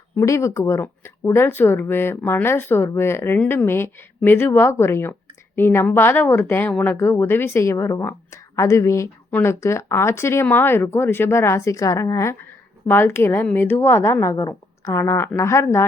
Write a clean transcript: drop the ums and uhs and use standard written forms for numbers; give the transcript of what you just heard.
முடிவுக்கு வரும். உடல் சோர்வு, மன சோர்வு ரெண்டுமே மெதுவாக குறையும். நீ நம்பாத ஒருத்தன் உனக்கு உதவி செய்ய வருவான். அதுவே உனக்கு ஆச்சரியமாக இருக்கும். ரிஷப ராசிக்காரங்க வாழ்க்கையில் மெதுவாக தான் நகரும். ஆனால் நகர்ந்தால்.